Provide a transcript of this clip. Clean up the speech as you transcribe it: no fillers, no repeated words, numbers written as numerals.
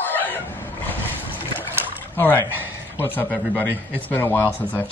All right, what's up everybody? It's been a while since I've